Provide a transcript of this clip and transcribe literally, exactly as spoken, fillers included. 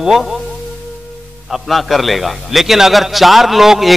वो अपना कर लेगा। लेकिन अगर चार लोग एक